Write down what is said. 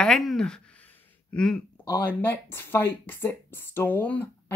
Then I met fake Zippstorm.